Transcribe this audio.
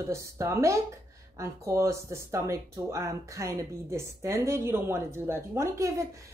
The stomach and cause the stomach to kind of be distended. You don't want to do that. You want to give it